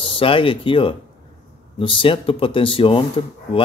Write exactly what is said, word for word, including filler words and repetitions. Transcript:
Sai aqui, ó, no centro do potenciômetro, vai.